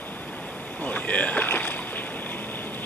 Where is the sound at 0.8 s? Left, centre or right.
Left.